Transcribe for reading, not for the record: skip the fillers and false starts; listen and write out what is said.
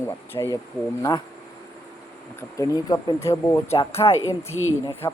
หวัดชัยภูมิ นะครับตัวนี้ก็เป็นเทอร์โบจากค่าย MT นะครับ